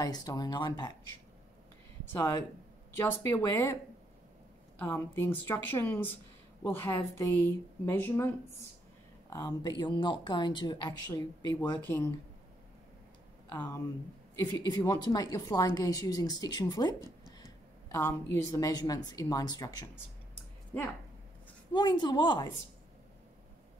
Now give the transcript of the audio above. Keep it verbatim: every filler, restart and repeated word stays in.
Based on an iron patch. So just be aware, um, the instructions will have the measurements, um, but you're not going to actually be working. Um, if you, if you want to make your flying geese using Stitch and Flip, um, use the measurements in my instructions. Now, warning to the wise.